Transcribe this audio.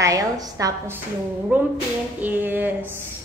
Tiles. Tapos yung room tint is